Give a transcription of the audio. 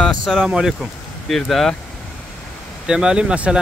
Əssalamu aleykum. Bir də deməli məsələ.